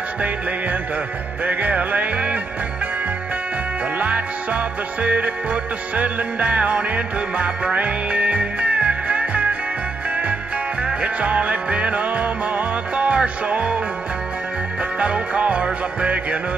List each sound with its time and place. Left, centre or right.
0.2 s music: right
4.0 s music: right
10.8 s music: right
14.8 s music: right